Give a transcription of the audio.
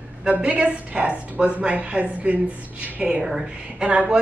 The biggest test was my husband's chair, and I